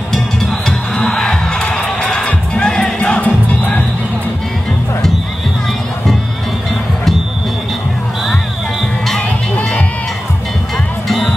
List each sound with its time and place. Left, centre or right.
0.1 s music: centre; by 3.8 s left
11.1 s music: centre